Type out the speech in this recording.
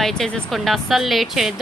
By చేసేసుకోండి, అస్సలు late చేయొద్దు.